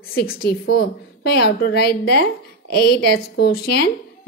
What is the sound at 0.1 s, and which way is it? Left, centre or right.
A woman's voice, left.